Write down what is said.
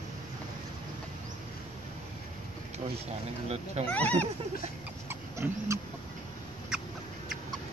ជួយសានេះលិតខ្ញុំ។